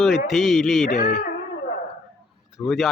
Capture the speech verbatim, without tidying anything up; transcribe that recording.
ที่ลี่เดย สุดยอด.